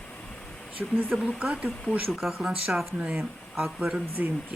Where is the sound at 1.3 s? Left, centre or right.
Right; by 3.0 s centre.